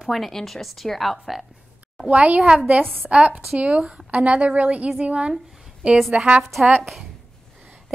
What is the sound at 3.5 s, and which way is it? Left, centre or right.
Speech, right.